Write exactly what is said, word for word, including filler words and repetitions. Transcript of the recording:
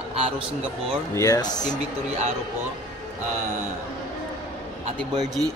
Aro Singapore. Yes. Team Victory Aro po. Ah, Ate Virgie.